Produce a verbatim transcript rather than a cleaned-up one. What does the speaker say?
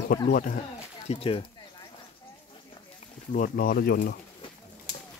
ขดลวดนะฮะที่เจอ ขดลวดล้อรถยนต์เนาะ